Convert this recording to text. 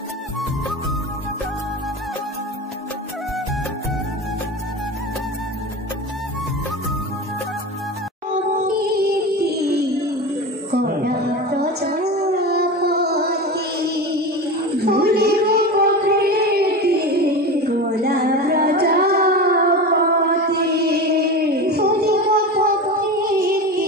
কলা প্ৰজাপতি। ফুলিব প্ৰকৃতি কলা প্ৰজাপতি। ফুলিব।